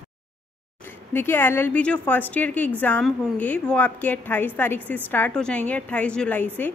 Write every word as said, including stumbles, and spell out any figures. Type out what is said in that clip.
देखिए, L L B जो first year के एग्ज़ाम होंगे वो आपके अट्ठाईस तारीख से स्टार्ट हो जाएंगे, अट्ठाईस जुलाई से।